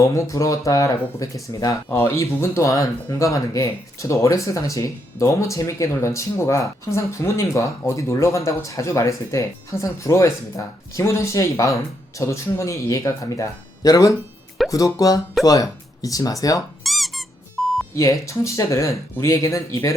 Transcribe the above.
너무 부러웠다라고 고백했습니다. 이 부분 또한 공감하는 게 저도 어렸을 당시 너무 재밌게 놀던 친구가 항상 부모님과 어디 놀러 간다고 자주 말했을 때 항상 부러워했습니다. 김호중 씨의 이 마음 저도 충분히 이해가 갑니다. 여러분, 구독과 좋아요 잊지 마세요. 이에 청취자들은 우리에게는 이별은